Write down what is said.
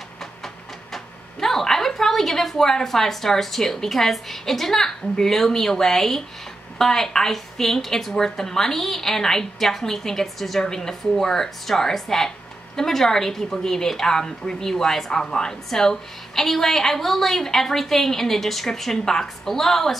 No, I would probably give it 4 out of 5 stars too, because it did not blow me away, but I think it's worth the money, and I definitely think it's deserving the 4 stars that the majority of people gave it review-wise online. So anyway, I will leave everything in the description box below as